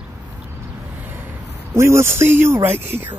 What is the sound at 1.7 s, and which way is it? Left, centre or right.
Speech, right.